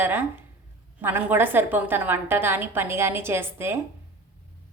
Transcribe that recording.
మనం కూడా సరిపోము తన వంట కానీ పని కానీ చేస్తే.